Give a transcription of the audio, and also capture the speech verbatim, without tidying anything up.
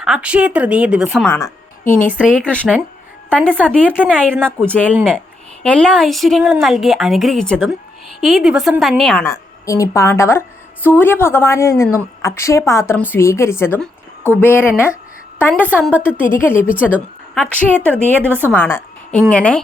അക്ഷയ തൃതീയ ദിവസമാണ്. ഇനി ശ്രീകൃഷ്ണൻ തന്റെ സതീർത്ഥനായിരുന്ന കുചേലന് എല്ലാ ഐശ്വര്യങ്ങളും നൽകി അനുഗ്രഹിച്ചതും ഈ ദിവസം തന്നെയാണ്. ഇനി പാണ്ഡവർ സൂര്യഭഗവാനിൽ നിന്നും അക്ഷയപാത്രം സ്വീകരിച്ചതും കുബേരന് തന്റെ സമ്പത്ത് തിരികെ ലഭിച്ചതും അക്ഷയ തൃതീയ ദിവസമാണ്. ഇങ്ങനെ.